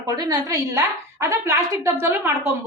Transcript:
ಮಾಡ್ಕೊಳ್ರಿ. ನನ್ನ ಹತ್ರ ಇಲ್ಲ, ಅದೇ ಪ್ಲಾಸ್ಟಿಕ್ ಡಬ್ಬದಲ್ಲೂ ಮಾಡ್ಕೊಬೋದು.